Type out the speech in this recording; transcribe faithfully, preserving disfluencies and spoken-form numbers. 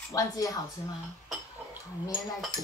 丸子也好吃吗？好，明天再吃。